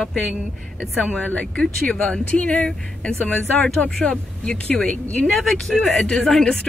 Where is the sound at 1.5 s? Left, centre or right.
Centre; by 3.6 s left.